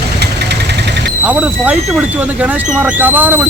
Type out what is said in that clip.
അവിടെ ഫൈറ്റ് പിടിച്ചു വന്ന് ഗണേഷ് കുമാറിന്റെ കപാലം.